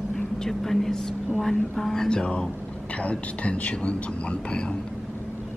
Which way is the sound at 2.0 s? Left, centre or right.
Centre.